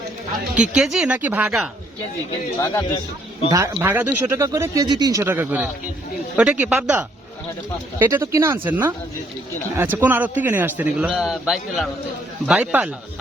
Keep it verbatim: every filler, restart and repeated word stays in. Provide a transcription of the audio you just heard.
কি কেজি নাকি ভাগা? KG KG ভাগা দুশো। ভা- ভাগা দুশো টাকা করে, কেজি তিনশো টাকা করে। ওটা কি পাবদা? এটা তো কিনে আনছেন না? আচ্ছা, কোন আড়ত থেকে নিয়ে আসছেন এগুলো? বাইপাইল আড়তে। বাইপাইল।